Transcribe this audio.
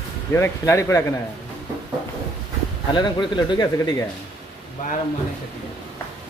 ᱤᱭᱟᱹ ᱠᱷᱤᱞᱟᱲᱤ ᱠᱚᱲᱟ ᱠᱟᱱᱟᱭ᱾ ᱟᱞᱮ ᱨᱮᱱ ᱠᱩᱲᱤ ᱠᱚ ᱞᱟᱹᱴᱩ ᱜᱮᱭᱟ ᱥᱮ ᱠᱟᱹᱴᱤᱡ ᱜᱮᱭᱟ? ᱵᱟᱝ, ᱢᱟᱱᱮ ᱠᱟᱹᱴᱤᱡ ᱜᱮᱭᱟ᱾